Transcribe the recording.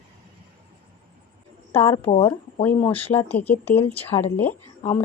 তারপর ওই মশলা থেকে তেল ছাড়লে আমরা।